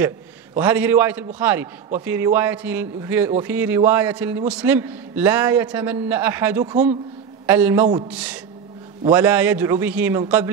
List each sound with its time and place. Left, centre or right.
0.6 s a man's voice: centre